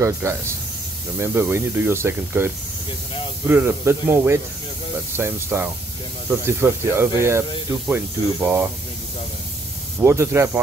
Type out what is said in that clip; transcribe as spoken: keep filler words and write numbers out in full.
Coat, guys. Remember, when you do your second coat, put it a bit more wet, but same style. fifty fifty over here, two point two bar. Water trap on.